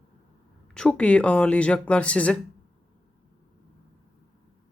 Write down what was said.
Çok iyi ağırlayacaklar sizi.